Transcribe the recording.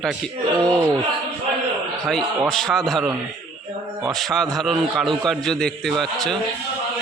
কি ও ভাই, অসাধারণ অসাধারণ কারুকার্য দেখতে পাচ্ছ।